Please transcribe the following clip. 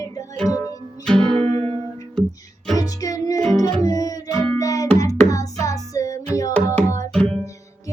Daha gelinmiyor. Üç günlük ömür elde dert tasa sığmıyor.